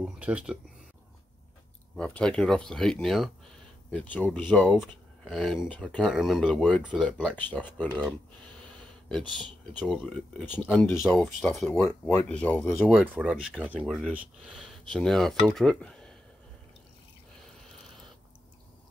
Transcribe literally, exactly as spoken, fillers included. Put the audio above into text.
We'll test it. I've taken it off the heat now. It's all dissolved, and I can't remember the word for that black stuff, but um, it's it's all it's an undissolved stuff that won't, won't dissolve. There's a word for it, I just can't think what it is. So now I filter it.